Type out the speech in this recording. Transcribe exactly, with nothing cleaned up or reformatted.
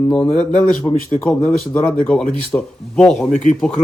не, не лише помічником, не лише дорадником, але дійсно Богом, який покриває.